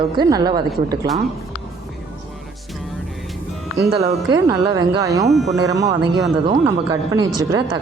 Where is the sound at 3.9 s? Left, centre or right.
Centre.